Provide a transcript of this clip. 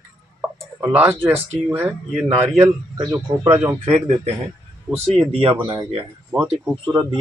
और लास्ट जो SKU है, ये नारियल का जो खोपरा जो हम फेंक देते हैं उससे ये दिया बनाया गया है। बहुत ही खूबसूरत दिया।